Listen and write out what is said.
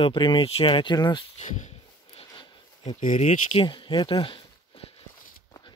Примечательность этой речки — это